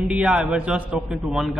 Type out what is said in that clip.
India. I was just talking to one